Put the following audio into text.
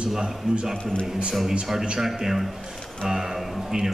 A lot, moves awkwardly, and so he's hard to track down.